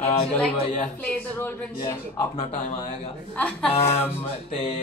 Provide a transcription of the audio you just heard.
You like to play the role, Ranveer? Yeah, اپنا time آئے گا۔ تے۔